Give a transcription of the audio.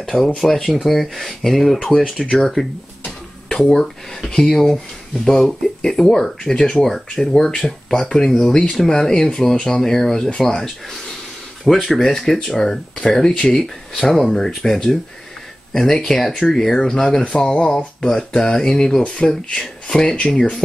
Total fletching clear, any little twist or jerk or torque, heel, the bow, it works. It just works. It works by putting the least amount of influence on the arrow as it flies. Whisker Biscuits are fairly cheap. Some of them are expensive. And they capture. Your arrow's not going to fall off, but any little flinch in your